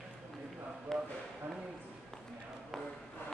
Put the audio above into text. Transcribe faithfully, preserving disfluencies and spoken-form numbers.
Maybe my brother.